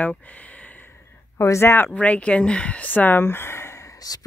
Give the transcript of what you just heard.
I was out raking some